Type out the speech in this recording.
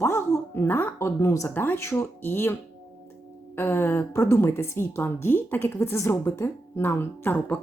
Увагу на одну задачу і продумайте свій план дій, так як ви це зробите. Нам Таро.